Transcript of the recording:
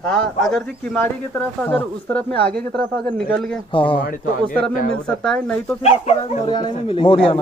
हाँ, अगर जी किमाड़ी की तरफ, अगर उस तरफ में आगे की तरफ अगर निकल गए तो उस तरफ में मिल सकता है, नहीं तो फिर उसके बाद मोरियाना में मिलेगा। मोरियाना।